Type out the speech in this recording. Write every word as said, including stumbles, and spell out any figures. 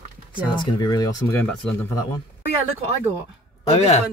So yeah. That's going to be really awesome. We're going back to London for that one. Oh yeah, look what I got. Oh yeah.